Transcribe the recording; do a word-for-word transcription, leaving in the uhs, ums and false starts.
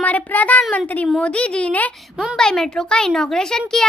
हमारे प्रधानमंत्री मोदी जी ने मुंबई मेट्रो का इनॉग्रेशन किया।